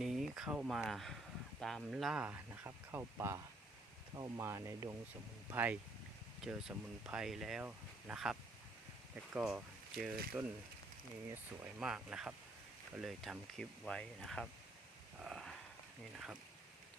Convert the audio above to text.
นี้เข้ามา ตามล่านะครับ เข้าป่า เข้ามาในดงสมุนไพร เจอสมุนไพรแล้วนะครับ แล้วก็เจอต้นนี้สวยมากนะครับ ก็เลยทำคลิปไว้นะครับ นี่นะครับ